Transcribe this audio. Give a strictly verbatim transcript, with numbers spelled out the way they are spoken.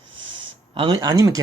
아니면.